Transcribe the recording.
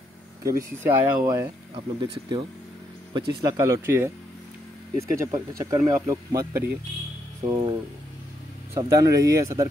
KBC से आया हुआ है, आप लोग देख सकते हो। 25 लाख का लॉटरी है। इसके चक्कर में आप लोग मत पड़िए, तो सावधान रहिए, सतर्क।